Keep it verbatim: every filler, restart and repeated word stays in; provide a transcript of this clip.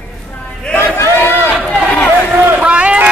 Brian.